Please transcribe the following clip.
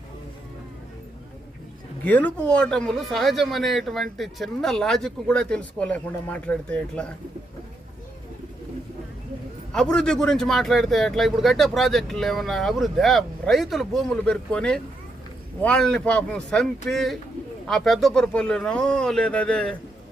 గెలుపు ఓటములు సహజమనేటువంటి చిన్న లాజిక్ కూడా తెలుసుకోలేకుండా మాట్లాడితే ఎట్లా? అభివృద్ధి గురించి మాట్లాడితే ఎట్లా? ఇప్పుడు కట్టే ప్రాజెక్టులు ఏమన్నా అభివృద్ధి? రైతులు భూములు పెరుక్కొని వాళ్ళని పాపం చంపి ఆ పెద్ద పొరపల్లినో లేదా అదే.